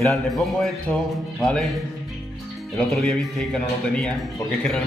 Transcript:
Mirad, le pongo esto, ¿vale? El otro día visteis que no lo tenía, porque es que realmente